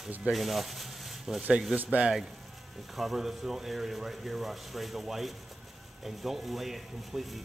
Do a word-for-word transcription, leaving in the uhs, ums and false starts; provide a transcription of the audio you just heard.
It's big enough. I'm gonna take this bag and cover this little area right here where I sprayed the white, and don't lay it completely.